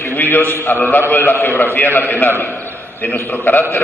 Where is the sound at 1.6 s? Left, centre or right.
Left.